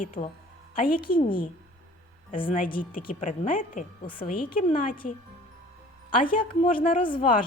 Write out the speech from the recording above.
Світло, а які ні. Знайдіть такі предмети у своїй кімнаті. А як можна розважити?